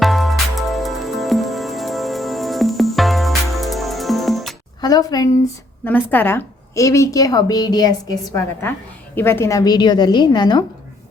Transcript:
Hello friends, ನಮಸ್ಕಾರ. AVK hobby ಐಡಿಯಾಸ್ಗೆ ಸ್ವಾಗತ. ಇವತ್ತಿನ ವಿಡಿಯೋದಲ್ಲಿ ನಾನು